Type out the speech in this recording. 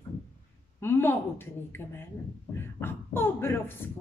Mohutný kmen a obrovskou.